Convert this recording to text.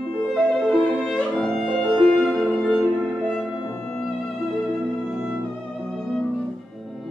(no speech)